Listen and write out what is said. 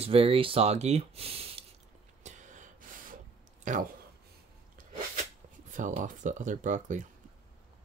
Very soggy. Ow. Fell off the other broccoli.